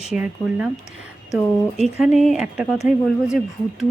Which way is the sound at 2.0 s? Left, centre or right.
Centre.